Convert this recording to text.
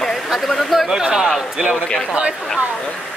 Hadden we het nooit gehaald. Jullie hebben het echt Nooit gehaald.